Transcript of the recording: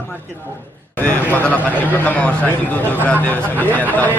ಇದು ಮೊದಲ ಬಾರಿಗೆ ಪ್ರಥಮ ವರ್ಷ ಹಿಂದೂ ದುರ್ಗಾ ದೇವಿ ಸಮಿತಿ ಅಂತ.